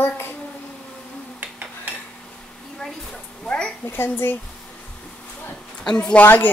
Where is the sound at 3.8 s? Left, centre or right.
Left.